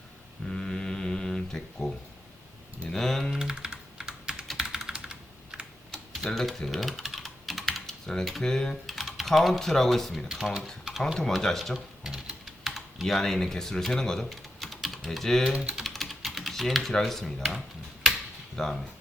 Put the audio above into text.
됐고 얘는 select count라고 했습니다. count. count 뭔지 아시죠? 이 안에 있는 개수를 세는 거죠. as cnt라 하겠습니다. 그 다음에.